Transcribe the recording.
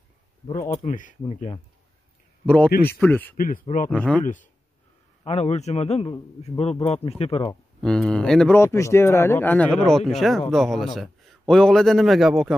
1.60 buniki ham. 1.60 plus. Plus 1.60 plus. Ana o'lchamadan 1.60 teparoq. Endi 1.60 deyaveraylik, anig'i 1.60, ha, xudo xolasa. Oyoqlarda nima gap aka?